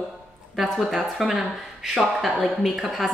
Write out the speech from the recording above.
That's what that's from, and I'm shocked that like makeup hasn't